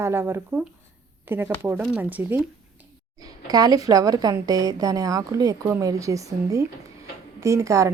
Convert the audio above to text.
చాలా వరకు తినకపోవడం మంచిది. కాలీఫ్లవర్ కంటే దాని ఆకులు ఎక్కువ మేలు చేస్తుంది. దీని కారణం.